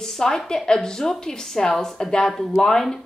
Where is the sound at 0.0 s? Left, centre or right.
Centre.